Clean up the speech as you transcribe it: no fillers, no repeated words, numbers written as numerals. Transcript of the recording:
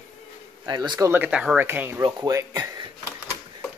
All right, let's go look at the Hurricane real quick.